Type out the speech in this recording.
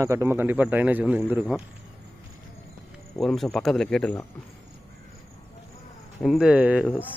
கட்டும்போது கண்டிப்பாக ட்ரைனேஜ் வந்து இருந்திருக்கும். ஒரு நிமிஷம் பக்கத்தில் கேட்டுடலாம். இந்த.